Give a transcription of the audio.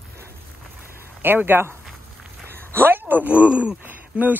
There we go. Hi, boo-boo. Moose.